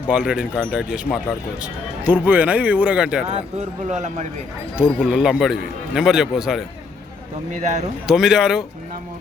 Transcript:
బాలరెడ్డిని contact చేసి మాట్లాడుకోవచ్చు. తూర్పువేనా ఇవి, ఊరగంటే? తూర్పులో లంబడివి. తూర్పులో లంబడివి. నెంబర్ చెప్పు ఒకసారి. 96. 96. 03.